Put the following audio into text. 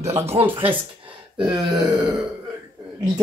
La grande fresque.